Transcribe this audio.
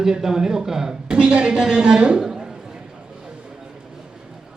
చేద్దాం అనేది ఒక రిటైర్ అయినారు.